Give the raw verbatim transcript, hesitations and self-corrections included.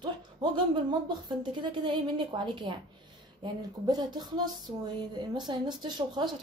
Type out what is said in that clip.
هو جنب المطبخ، فانت كده كده إيه منك وعليك يعني. يعني الكوبايات هتخلص ومثلا الناس تشرب خلاص.